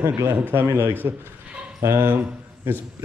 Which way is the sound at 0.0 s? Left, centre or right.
Right.